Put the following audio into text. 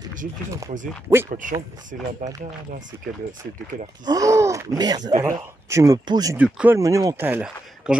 J'ai une question à te poser. Oui. Quand tu chantes, c'est la banane, c'est de quel artiste? Oh, merde, alors tu me poses une colle monumentale. Quand je